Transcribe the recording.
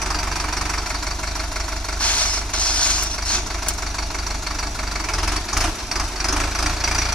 (no speech)